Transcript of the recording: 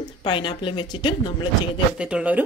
പൈനാപ്പിളും വെച്ചിട്ട് നമ്മൾ ചെയ്തെടുത്തിട്ടുള്ള ഒരു